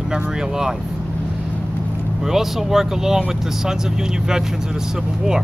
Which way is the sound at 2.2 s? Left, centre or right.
Centre.